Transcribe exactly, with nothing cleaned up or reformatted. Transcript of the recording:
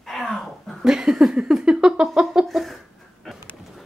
Ow!